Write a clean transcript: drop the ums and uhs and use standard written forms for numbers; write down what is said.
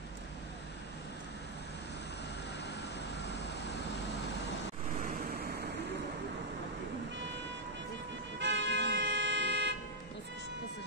(no speech)